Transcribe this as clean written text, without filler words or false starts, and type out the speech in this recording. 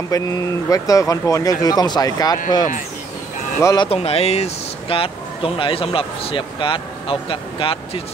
เป็น vector control ก็คือต้องใส่การ์ดเพิ่ม แล้วตรงไหนการ์ดตรงไหนสำหรับเสียบการ์ดเอาการ์ดที่